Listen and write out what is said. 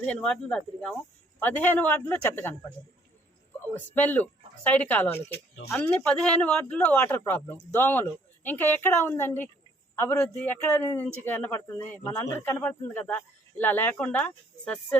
15 వార్డులు దా తిరిగాము. 15 వార్డులో చెత్త కనపడ్డది, స్మెల్ సైడ్ కాలువలకి. అన్ని 15 వార్డుల్లో వాటర్ ప్రాబ్లం, దోమలు. ఇంకా ఎక్కడ ఉందండి అభివృద్ధి? ఎక్కడ నుంచి కనపడుతుంది? మనందరికి కనపడుతుంది కదా. ఇలా లేకుండా సస్య.